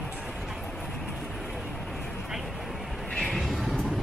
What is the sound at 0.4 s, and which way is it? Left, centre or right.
Train, centre.